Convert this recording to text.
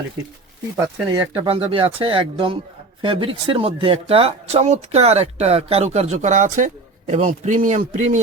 Quality পাচ্ছেন। এই একটা পাঞ্জাবি আছে একদম ফেব্রিক্সের মধ্যে একটা চমৎকার একটা কারুকার্য করা আছে এবং প্রিমিয়াম।